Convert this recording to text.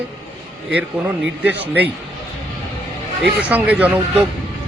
এর কোনো নির্দেশ নেই। এই প্রসঙ্গে জন উদ্যোগ।